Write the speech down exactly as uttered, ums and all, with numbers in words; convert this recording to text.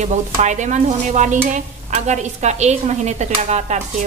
बहुत फायदेमंद होने वाली है। अगर इसका एक महीने तक लगातार सेवन।